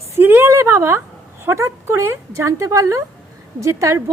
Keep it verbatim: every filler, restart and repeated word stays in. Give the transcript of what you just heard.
সিরিয়ালে বাবা হঠাৎ করে জানতে পারলো যে তার।